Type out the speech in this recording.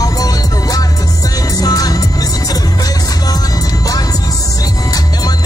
Rolling the ride at the same time. Listen to the bassline by TC. And my